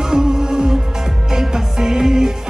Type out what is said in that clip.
Effacé.